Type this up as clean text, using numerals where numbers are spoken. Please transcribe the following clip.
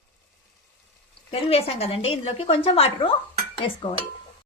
పెరుగు వేసాం కదండి, ఇందులోకి కొంచెం వాటరు వేసుకోవాలి.